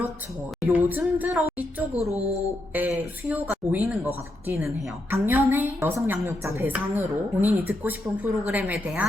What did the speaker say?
그렇죠. 요즘 들어 이쪽으로의 수요가 보이는 것 같기는 해요. 작년에 여성 양육자 대상으로 본인이 듣고 싶은 프로그램에 대한